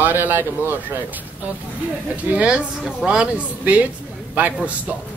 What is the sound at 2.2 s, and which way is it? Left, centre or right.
Speech, centre.